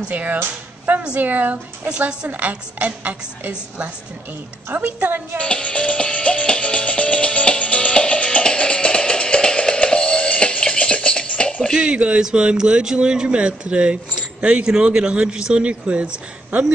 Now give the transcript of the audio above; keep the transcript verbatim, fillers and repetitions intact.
Zero. From zero is less than x, and x is less than eight. Are we done yet? Okay, you guys, well, I'm glad you learned your math today. Now you can all get a hundred on your quiz. I'm